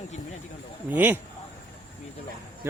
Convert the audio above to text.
กินไหมเนี่ยที่คอนโด มี มีตลอด